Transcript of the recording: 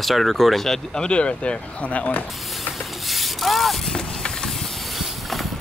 I started recording. I'm gonna do it right there on that one.